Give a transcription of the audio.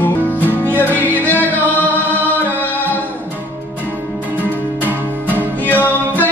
E a vida é agora. E ontem.